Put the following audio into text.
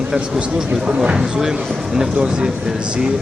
Волонтерську службу, яку ми організуємо невдовзі зі.